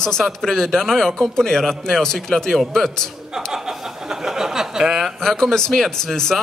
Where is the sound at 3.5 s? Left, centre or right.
Centre.